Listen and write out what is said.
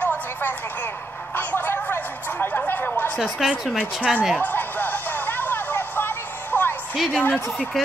Want to be friends again. Was I friends with you? I don't care what Subscribe to my channel. That was a valid point. Hit the notification.